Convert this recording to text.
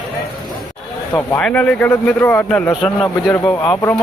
તો ફાઇનલી ખેડૂત મિત્રો, આજના લસણના બજાર ભાવ આ પ્રમાણે.